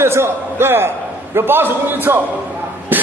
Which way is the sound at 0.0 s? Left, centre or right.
Right.